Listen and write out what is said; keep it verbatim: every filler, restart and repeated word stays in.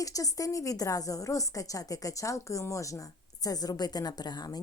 Частини відразу розкачати качалкою, можна це зробити на пергаменті.